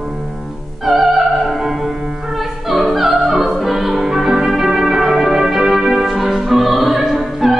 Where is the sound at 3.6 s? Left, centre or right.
Centre.